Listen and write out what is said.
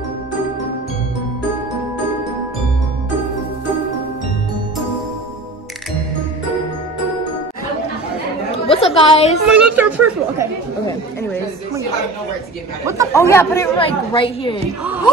What's up, guys? Oh my god, they're purple. Okay. Okay. Anyways. What the? Oh yeah, put it like right here.